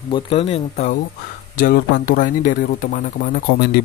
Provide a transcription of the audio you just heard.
Buat kalian yang tahu jalur Pantura ini dari rute mana ke mana, komen di